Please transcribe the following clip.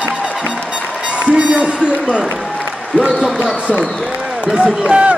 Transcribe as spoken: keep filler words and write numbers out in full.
Senior statement. Welcome back, son. Blessed love.